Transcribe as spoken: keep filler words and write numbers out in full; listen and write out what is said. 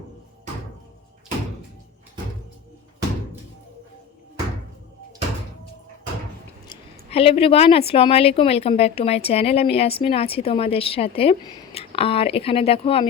Hello everyone, আসসালামু আলাইকুম, welcome back to my channel. আমি ইয়াসমিন আছি তোমাদের সাথে। আর এখানে দেখো আমি।